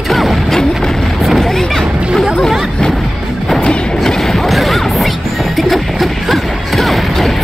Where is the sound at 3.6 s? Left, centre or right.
Centre.